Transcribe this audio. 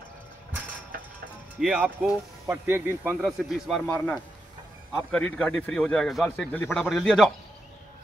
ये आपको प्रत्येक दिन 15 से 20 बार मारना है, आपका रीढ़ का हड्डी फ्री हो जाएगा। गर्ल्स एक जल्दी फटाफट जल्दी आ जाओ।